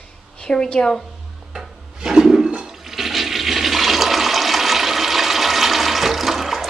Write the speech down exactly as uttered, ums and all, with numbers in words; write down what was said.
Here we go.